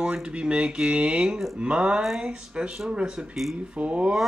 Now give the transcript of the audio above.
Going to be making my special recipe for